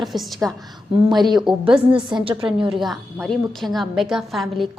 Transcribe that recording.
గా మరియు ఓ బిజినెస్ ఎంటర్ప్రెన్యూర్గా, మరీ ముఖ్యంగా మెగా ఫ్యామిలీ.